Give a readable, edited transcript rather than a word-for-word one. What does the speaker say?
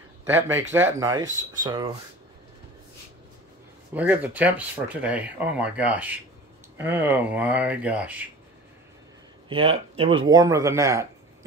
That makes that nice. So look at the temps for today. Oh my gosh. Oh my gosh. Yeah, it was warmer than that.